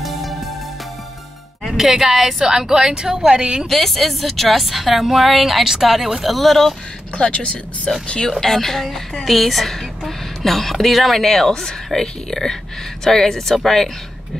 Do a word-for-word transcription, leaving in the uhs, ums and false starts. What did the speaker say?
Okay guys, so I'm going to a wedding. This is the dress that I'm wearing. I just got it with a little clutch, which is so cute. And these, no, these are my nails right here. Sorry guys, it's so bright.